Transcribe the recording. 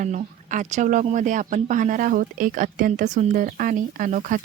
आजच्या व्लॉगमध्ये आपण पाहणार आहोत एक अत्यंत सुंदर आणि अनोखा.